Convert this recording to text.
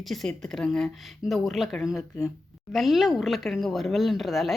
சேர்த்துக்கிறேங்க இந்த உருளைக்கிழங்குக்கு. வெள்ளை உருளைக்கிழங்கு வறுவல்ன்றதால.